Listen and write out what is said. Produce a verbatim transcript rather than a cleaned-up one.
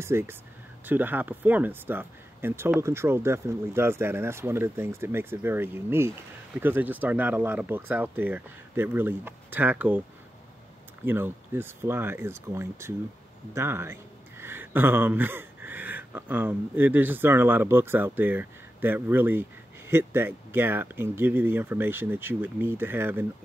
Basics to the high performance stuff. And Total Control definitely does that. And that's one of the things that makes it very unique, because there just are not a lot of books out there that really tackle, you know, this fly is going to die. Um, um, there just aren't a lot of books out there that really hit that gap and give you the information that you would need to have in